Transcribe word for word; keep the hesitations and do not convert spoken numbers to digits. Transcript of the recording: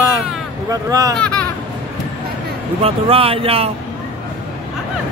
We about to ride. We about to ride, y'all.